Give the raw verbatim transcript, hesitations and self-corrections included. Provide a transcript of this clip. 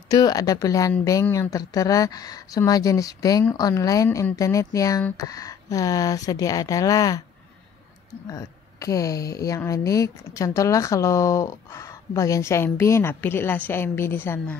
Itu ada pilihan bank yang tertera, semua jenis bank online, internet yang uh, sedia adalah. Oke, yang ini contohlah kalau bagian C I M B, nah pilihlah C I M B di sana.